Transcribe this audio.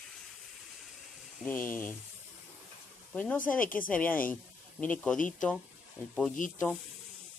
Pues no sé de qué se ve ahí. Mire, codito, el pollito.